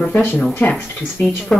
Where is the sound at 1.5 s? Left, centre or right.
Centre.